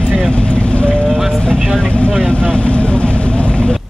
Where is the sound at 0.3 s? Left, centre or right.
Left.